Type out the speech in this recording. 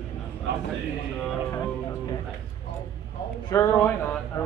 Sure, why not?